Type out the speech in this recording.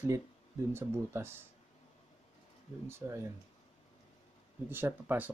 Slit dun sa butas. Dun sa, ayan. Dito siya papasok.